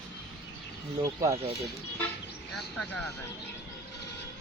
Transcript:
লোক আছে অতদূর।